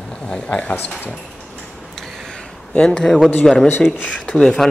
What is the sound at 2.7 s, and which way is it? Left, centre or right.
Speech, centre.